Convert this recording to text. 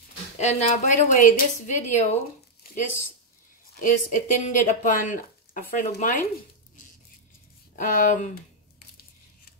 And by the way, this video, this is attended upon a friend of mine.